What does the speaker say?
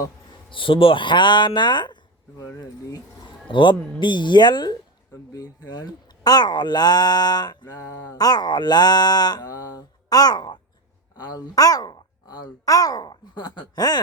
সুবহানা রব্বিয়াল আ'লা আ'লা আ আ আ। হ্যাঁ।